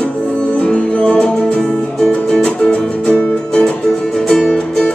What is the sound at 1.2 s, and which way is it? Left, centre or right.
Music, centre.